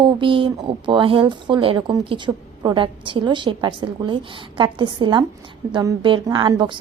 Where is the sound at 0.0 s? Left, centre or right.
Centre.